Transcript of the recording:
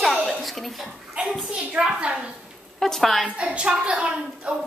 Chocolate. Just kidding. I didn't see it dropped on me. That's fine. A chocolate on.